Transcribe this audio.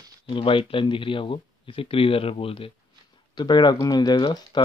White line दिख रही है आपको, इसे क्रीज एरर बोलते हैं। तो पैकेट आपको मिल जाएगा।